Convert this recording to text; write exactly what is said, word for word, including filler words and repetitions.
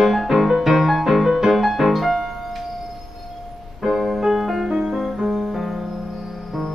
(no speech)